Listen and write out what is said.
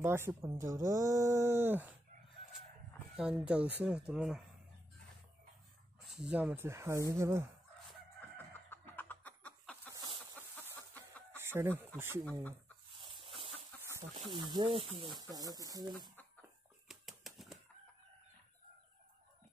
Npab seb puas ncaws na. Ya ncaws xwb tus no. Tsis ya mas tsis hais li na. Saib kuv sim mus, kuv sim zeb tsis ncaws cas no kuv thiaj.